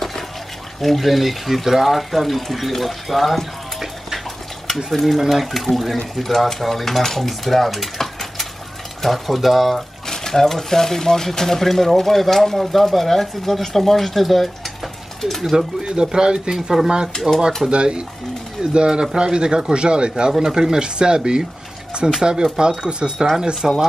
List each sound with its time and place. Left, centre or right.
0.7 s speech: centre
4.9 s speech: centre
8.0 s a sound: centre
9.0 s speech: centre
9.8 s speech: centre
15.5 s speech: right
16.5 s speech: centre
17.6 s speech: right
23.1 s speech: centre